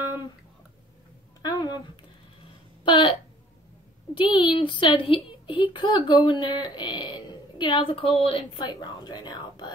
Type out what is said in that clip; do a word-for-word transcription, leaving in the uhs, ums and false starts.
Um, I don't know. But Dean said he, he could go in there and get out of the cold and fight Rollins right now, but.